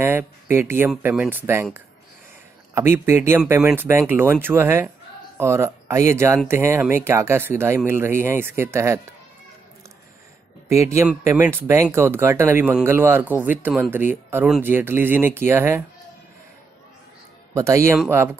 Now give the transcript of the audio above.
है Paytm payments bank. अभी Paytm payments bank launch हुआ है और आइए जानते हैं हमें क्या क्या सुविधाएं मिल रही हैं इसके तहत। Paytm payments bank का उद्घाटन अभी मंगलवार को वित्त मंत्री अरुण जेटली जी ने किया है। बताइए हम